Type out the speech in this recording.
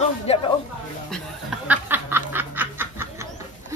Oh, diya ka oh.